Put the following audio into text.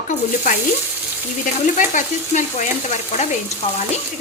ఒక ఉల్లిపాయ, ఈ విధంగా ఉల్లిపాయ పచ్చి స్మెల్ పోయేంత వరకు కూడా వేయించుకోవాలి.